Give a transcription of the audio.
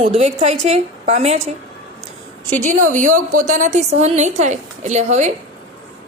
ઉદ્વેગ થાય છે, પામ્યા છે. શ્રીજીનો વિયોગ પોતાનાથી સહન નહીં થાય, એટલે હવે.